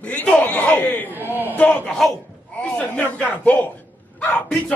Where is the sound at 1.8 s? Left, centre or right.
Centre.